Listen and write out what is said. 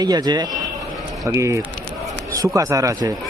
થઈ ગયા છે, બાકી સૂકા સારા છે.